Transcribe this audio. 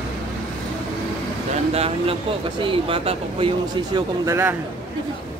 Dahan-dahan lang po kasi bata pa po yung sisiyo kong dala.